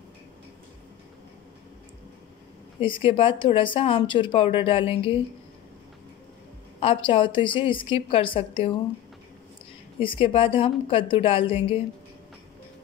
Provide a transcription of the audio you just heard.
इसके बाद थोड़ा सा आमचूर पाउडर डालेंगे। आप चाहो तो इसे स्किप कर सकते हो। इसके बाद हम कद्दू डाल देंगे।